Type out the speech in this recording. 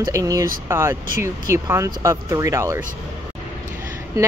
And use two coupons of $3.